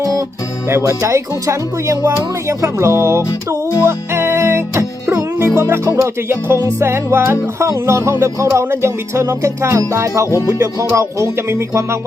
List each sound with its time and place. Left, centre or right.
0.0 s music: right
10.2 s music: left
10.6 s music: right